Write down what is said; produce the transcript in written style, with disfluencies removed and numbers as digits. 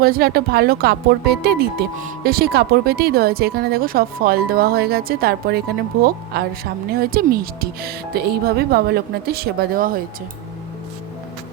বলেছিল একটা ভালো কাপড় পেতে দিতে, তো সেই কাপড় পেতেই দেওয়া হয়েছে। এখানে দেখো সব ফল দেওয়া হয়ে গেছে, তারপর এখানে ভোগ আর সামনে হয়েছে মিষ্টি। তো এইভাবেই বাবা লোকনাথের সেবা দেওয়া হয়েছে।